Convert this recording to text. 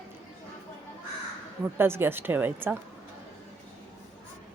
मोठाच गॅस ठेवायचा.